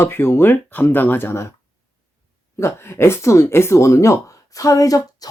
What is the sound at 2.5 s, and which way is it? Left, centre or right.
Speech, left.